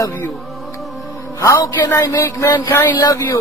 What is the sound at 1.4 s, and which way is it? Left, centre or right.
Speech, left.